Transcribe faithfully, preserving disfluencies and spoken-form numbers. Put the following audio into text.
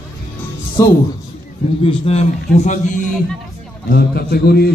Jsou v průběžném pořadí kategorie.